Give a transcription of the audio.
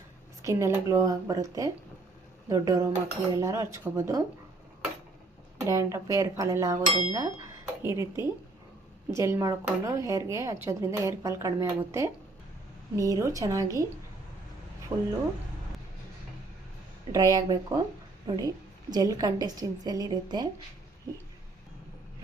ಸ್ಕಿನ್ನೆಲ್ಲ glow ಆಗಿ ಬರುತ್ತೆ. ದೊಡ್ಡವರು, ಮಕ್ಕಳು ಎಲ್ಲರೂ ಹಚ್ಕೋಬೋದು. Dandruff, hair fall ಎಲ್ಲ ಆಗೋದ್ರಿಂದ ಈ ರೀತಿ ಜೆಲ್ ಮಾಡಿಕೊಂಡು ಹೇರ್ಗೆ ಹಚ್ಚೋದ್ರಿಂದ ಹೇರ್ ಫಾಲ್ ಕಡಿಮೆ ಆಗುತ್ತೆ. ನೀರು ಚೆನ್ನಾಗಿ ಫುಲ್ಲು ಡ್ರೈ ಆಗಬೇಕು. ನೋಡಿ, ಜೆಲ್ ಕನ್ಸಿಸ್ಟೆನ್ಸಿಯಲ್ಲಿ ಇರುತ್ತೆ.